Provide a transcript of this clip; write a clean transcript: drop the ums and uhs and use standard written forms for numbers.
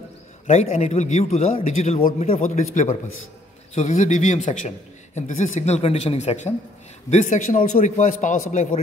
right, and it will give to the digital voltmeter for the display purpose. So this is DVM section and this is signal conditioning section. This section also requires power supply for